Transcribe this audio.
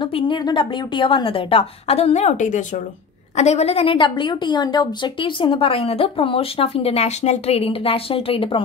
പിന്നെയായിരുന്നു WTO വന്നത് കേട്ടോ. അതൊന്ന് നോട്ട് ചെയ്ത് വെച്ചോളൂ. അതേപോലെ തന്നെ WTOന്റെ ഒബ്ജക്റ്റീവ്സ് എന്ന് പറയുന്നത് promotion of international trade, international trade.